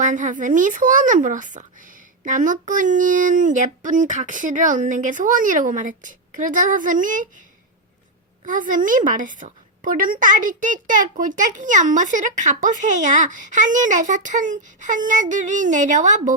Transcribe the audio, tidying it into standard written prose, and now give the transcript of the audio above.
사슴이 소원을 물었어. 나무꾼은 예쁜 각시를 얻는 게 소원이라고 말했지. 그러자 사슴이 말했어. 보름달이 뜰 때 골짜기 연못으로 가보세요. 하늘에서 선녀들이 내려와.